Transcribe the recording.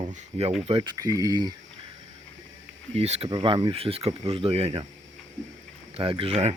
Jałóweczki i z krowami wszystko prócz dojenia. Także.